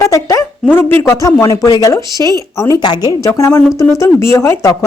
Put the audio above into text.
হঠাৎ একটা মুরব্বির কথা মনে পড়ে গেল, সেই অনেক আগে যখন আমার নতুন নতুন বিয়ে হয় তখন।